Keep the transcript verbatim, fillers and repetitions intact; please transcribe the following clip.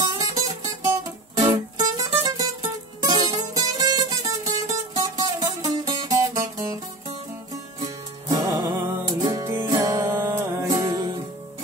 हाँ लुट आई।